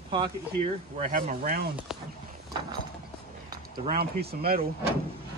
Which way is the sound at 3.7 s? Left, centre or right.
Centre.